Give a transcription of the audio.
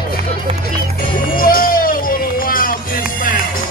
Whoa, what a wild dismount.